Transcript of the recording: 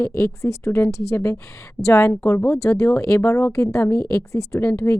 Ex student হিসেবে join করব। যদিও এবারও কিন্তু আমি এক্স স্টুডেন্ট হয়ে।